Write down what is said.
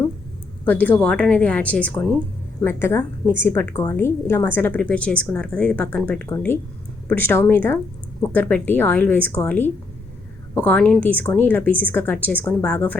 కొద్దిగా వాటర్ అనేది యాడ్ చేసుకొని మెత్తగా మిక్సీ పట్టుకోవాలి. ఇలా మసాలా ప్రిపేర్ చేసుకున్నారు కదా, ఇది పక్కన పెట్టుకోండి. ఇప్పుడు స్టవ్ మీద కుక్కర్ పెట్టి ఆయిల్ వేసుకోవాలి. ఒక ఆనియన్ తీసుకొని ఇలా పీసెస్గా కట్ చేసుకొని బాగా ఫ్రై.